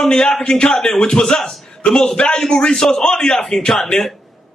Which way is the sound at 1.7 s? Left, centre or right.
Left.